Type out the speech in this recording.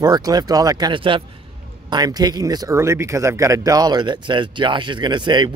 Forklift, all that kind of stuff. I'm taking this early because I've got a dollar that says Josh is going to say,